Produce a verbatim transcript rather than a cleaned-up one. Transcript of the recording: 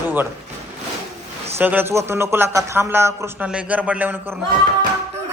उघड सगळंच ओतू नको लाका, थांबला कृष्णाला गडबडल्यावर करू नको.